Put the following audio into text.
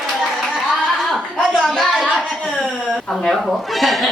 ถ้ายอมได้นะ ทำไงวะผม